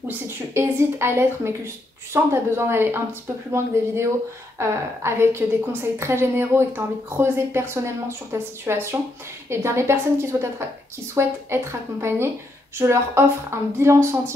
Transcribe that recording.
Ou si tu hésites à l'être mais que tu sens que tu as besoin d'aller un petit peu plus loin que des vidéos avec des conseils très généraux et que tu as envie de creuser personnellement sur ta situation, et bien les personnes qui souhaitent être accompagnées, je leur offre un bilan.